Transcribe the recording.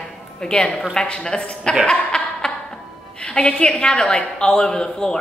Again, a perfectionist. Yeah. Like I can't have it like all over the floor.